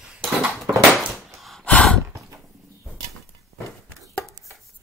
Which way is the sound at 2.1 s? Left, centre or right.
Right.